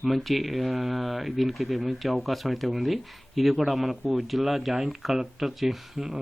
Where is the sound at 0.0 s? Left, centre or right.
Centre.